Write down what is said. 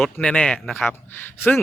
รถแน่ๆนะครับ ซึ่ง